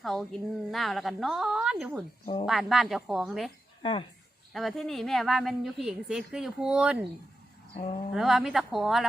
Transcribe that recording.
เขากินน้ำแล้วก็นอนอยู่พุ่น โอ้ บ้านเจ้าของเด้ ค่ะ แต่ว่าที่นี่แม่ว่ามันอยู่พี่เกษตรคืออยู่พุ่น โอ้ แล้วว่ามีแตะขอแล้ว